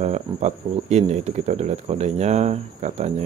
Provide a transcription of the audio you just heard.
40 in, yaitu kita udah lihat kodenya, katanya.